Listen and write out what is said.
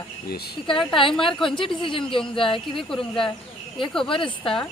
तिका टायमार खंयचें डिसिजन घेवंक जाय, कितें करूंक जाय हें खबर आसता.